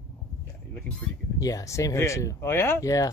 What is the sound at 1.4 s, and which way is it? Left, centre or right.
Speech, left.